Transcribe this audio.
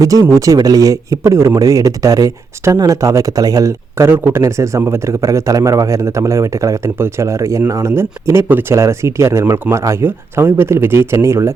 விஜய் மூச்சை விடலையே, இப்படி ஒரு முடிவை எடுத்துட்டாரு. ஸ்டன்னான தவெக தலைகள். கரூர் கூட்ட நெரிசல் சம்பவத்திற்கு பிறகு தலைமறைவாக இருந்த தமிழக வெற்றிக் கழகத்தின் பொதுச் செயலாளர் என் ஆனந்தன், இணை பொதுச் செயலாளர் CTR Nirmalkumar ஆகியோர் சமீபத்தில் விஜய் சென்னையில் உள்ள